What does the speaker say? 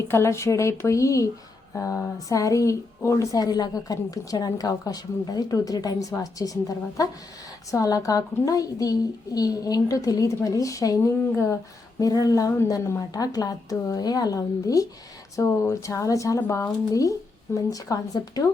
Colour shade అయిపోయి sari old sari లాగా కనిపించడానికి అవకాశం ఉంటుంది 2-3 టైమ్స్ వాష్ చేసిన తర్వాత. సో అలా కాకుండా ఇది ఏంటో తెలియదు మరి, షైనింగ్ మిర్రర్లా ఉందన్నమాట, క్లాత్ అలా ఉంది. సో చాలా చాలా బాగుంది, మంచి కాన్సెప్ట్.